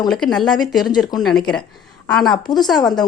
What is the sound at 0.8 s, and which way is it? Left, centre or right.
Speech, centre.